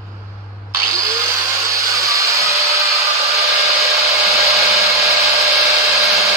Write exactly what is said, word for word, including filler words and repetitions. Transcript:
(no speech)